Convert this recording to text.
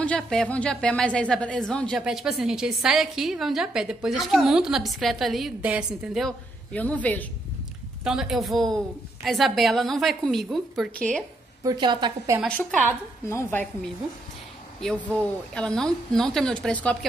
De a pé, vão de a pé, mas a Isabela, eles vão de a pé, tipo assim, gente, eles saem aqui e vão de a pé. Depois acho que montam na bicicleta ali e descem, entendeu? E eu não vejo. Então eu vou. A Isabela não vai comigo, por quê? Porque ela tá com o pé machucado, não vai comigo. Eu vou. Ela não terminou de ir pra escola, porque